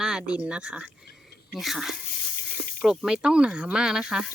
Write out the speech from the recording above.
น้าดินนะคะ นี่ค่ะ กลบไม่ต้องหนามากนะคะ